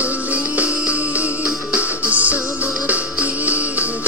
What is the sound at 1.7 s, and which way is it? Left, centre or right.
Music, right.